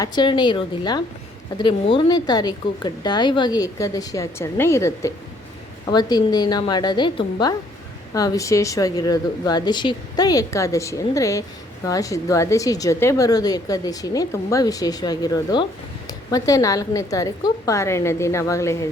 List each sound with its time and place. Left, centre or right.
0.0 s a woman's voice: centre